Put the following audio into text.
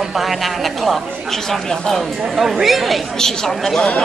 By 9 o'clock, she's on the phone. Oh, really? She's on the phone.